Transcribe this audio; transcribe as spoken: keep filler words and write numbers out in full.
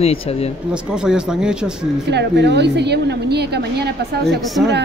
Hechas ya. Las cosas ya están hechas. Y, claro, pero hoy se lleva una muñeca, mañana pasado se acostumbra.